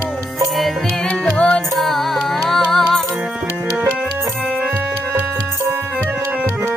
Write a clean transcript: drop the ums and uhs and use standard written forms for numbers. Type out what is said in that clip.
মুছে দিল না।